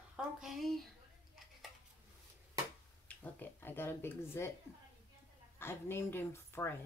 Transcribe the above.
Okay. Look it, I got a big zit. I've named him Fred.